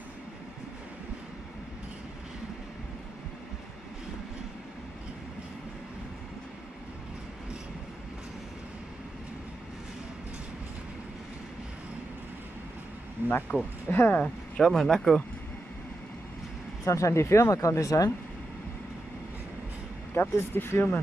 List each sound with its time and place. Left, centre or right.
13.5 s speech: left
14.2 s speech: centre
16.8 s speech: left
20.2 s speech: left